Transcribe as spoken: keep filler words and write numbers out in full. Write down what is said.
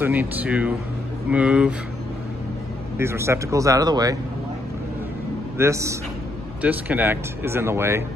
Need to move these receptacles out of the way. This disconnect is in the way.